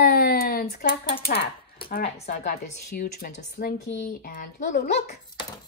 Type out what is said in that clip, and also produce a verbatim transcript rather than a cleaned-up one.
Clap, clap, clap. All right, so I got this huge Mentos Slinky and Lulu, look.